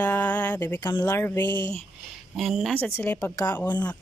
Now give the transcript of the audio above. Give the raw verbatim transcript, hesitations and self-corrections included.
They become larvae, and naa sad sila pagkaon nga.